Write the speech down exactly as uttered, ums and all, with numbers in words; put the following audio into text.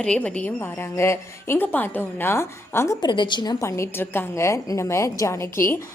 ரேவதியும் வராங்க. இங்கே பார்த்தோம்னா அங்கே பிரதட்சணம் பண்ணிட்டு இருக்காங்க நம்ம ஜானகி.